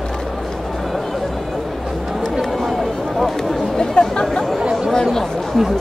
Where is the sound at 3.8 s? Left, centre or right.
Left.